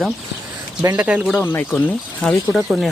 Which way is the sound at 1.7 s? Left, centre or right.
Centre.